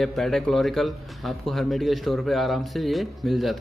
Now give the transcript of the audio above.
पैटाक्लोरिकल आपको हर medical store पे आराम से ये मिल जाता है।